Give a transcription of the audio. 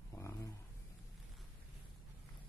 Wow.